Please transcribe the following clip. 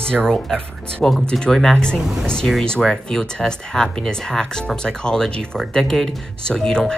Zero effort. Welcome to Joymaxxing, a series where I field test happiness hacks from psychology for a decade so you don't